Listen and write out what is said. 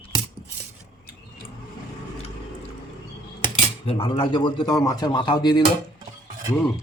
ভালো লাগছে বলতে তো আমার মাছের মাথাও দিয়ে দিল।